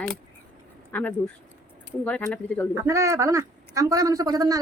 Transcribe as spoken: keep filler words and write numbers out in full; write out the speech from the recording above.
আমরা দোষ কোন ঘরে ঠান্ডা ফ্রিজে জল দিব। আপনারা ভালো না, কাম করা মানুষের পয়সা দেন না।